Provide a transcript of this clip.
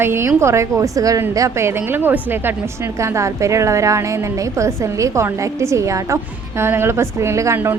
ഇനിയും കുറേ കോഴ്സുകളുണ്ട്. അപ്പോൾ ഏതെങ്കിലും കോഴ്സിലേക്ക് അഡ്മിഷൻ എടുക്കാൻ താല്പര്യമുള്ളവരാണ് എന്നുണ്ടെങ്കിൽ പേഴ്സണലി കോൺടാക്റ്റ് ചെയ്യാം കേട്ടോ. നിങ്ങളിപ്പോൾ സ്ക്രീനിൽ കണ്ടുകൊണ്ട്.